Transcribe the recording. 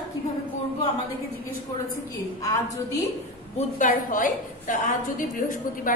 কিভাবে করব? আমাদেরকে জিজ্ঞেস করেছে কি, আজ যদি বুধবার হয়, তা আজ যদি বৃহস্পতিবার।